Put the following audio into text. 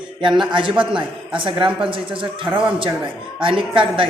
यांना अजिबात नाही असा ग्रामपंचायतीचा ठराव आमच्याकडे आहे. अनेक कागद.